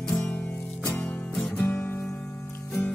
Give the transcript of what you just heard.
(no speech)